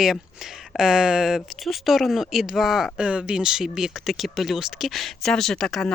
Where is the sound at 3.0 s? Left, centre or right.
Right; by 4.9 s centre.